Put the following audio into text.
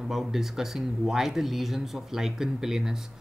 About discussing why the lesions of lichen planus